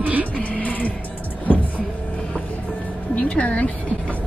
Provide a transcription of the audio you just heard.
You turn.